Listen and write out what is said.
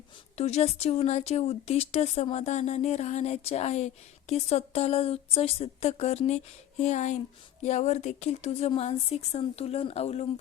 तुझ्या जीवनाचे उद्दिष्ट समाधानाने राहण्याचे आहे की स्वतःला उच्च सिद्ध करणे हे आहे, यावर देखील तुझं मानसिक संतुलन अवलंबून.